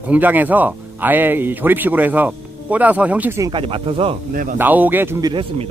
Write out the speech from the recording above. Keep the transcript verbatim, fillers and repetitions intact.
공장에서 아예 이 조립식으로 해서 꽂아서 형식 승인까지 맡아서 네, 맞습니다. 나오게 준비를 했습니다.